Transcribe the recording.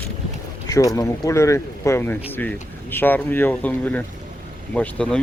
В чорному кольорі, певний свій шарм є в автомобілі. Бачите, нові.